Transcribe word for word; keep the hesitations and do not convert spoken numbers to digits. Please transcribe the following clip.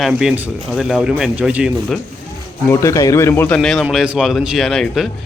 Ambience അതെല്ലാവരും enjoy ചെയ്യുന്നുണ്ട്. ഇങ്ങോട്ട് കയറി വരുമ്പോൾ തന്നെ നമ്മളെ സ്വാഗതം ചെയ്യാനായിട്ട്.